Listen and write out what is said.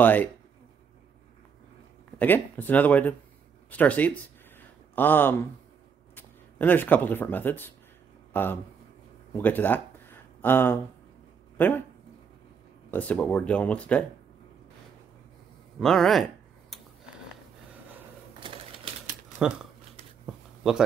But again, it's another way to start seeds. And there's a couple different methods. We'll get to that. But anyway, let's see what we're dealing with today. All right. Looks like